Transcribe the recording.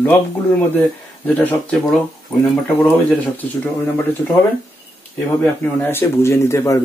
লবগুলোর মধ্যে যেটা সবচেয়ে বড় ওই নাম্বারটা বড় হবে, যেটা সবচেয়ে ছোট ওই নাম্বারটা ছোট হবে। এভাবে আপনি অনায়াসে বুঝে নিতে পারবেন।